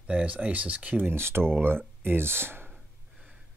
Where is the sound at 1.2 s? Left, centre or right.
Right.